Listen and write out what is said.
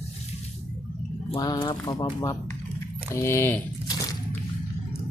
วับ วับ วับ วับ นี่